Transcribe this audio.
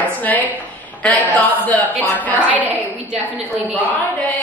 Tonight, and I thought the podcast It's Friday. We definitely need Friday.